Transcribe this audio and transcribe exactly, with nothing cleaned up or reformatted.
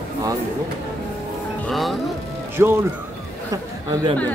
앙으로? 아? 조르. 안돼 안돼.